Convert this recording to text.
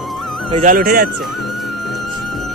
ওই জল উঠে যাচ্ছে।